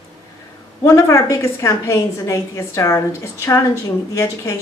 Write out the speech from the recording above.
One of our biggest campaigns in Atheist Ireland is challenging the education.